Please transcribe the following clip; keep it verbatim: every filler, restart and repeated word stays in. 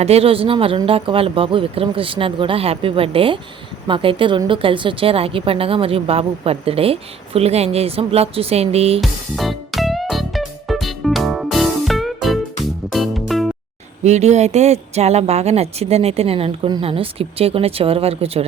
అదే రోజున మా రెండో అక్క వాళ్ళ బాబు విక్రమ్ కృష్ణనాథ్ కూడా హ్యాపీ బర్త్డే. మాకైతే రెండు కలిసి వచ్చాయి, రాఖీ పండగ మరియు బాబు బర్త్డే. ఫుల్గా ఎంజాయ్ చేసాం. బ్లాగ్ చూసేయండి. వీడియో అయితే చాలా బాగా నచ్చిద్దని అయితే నేను అనుకుంటున్నాను. స్కిప్ చేయకుండా చివరి వరకు చూడండి.